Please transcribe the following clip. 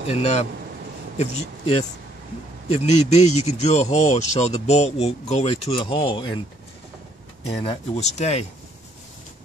And if need be, you can drill a hole so the bolt will go right through the hole and it will stay.